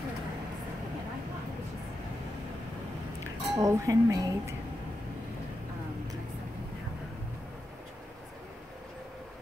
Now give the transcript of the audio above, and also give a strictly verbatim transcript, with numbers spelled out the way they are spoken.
All handmade.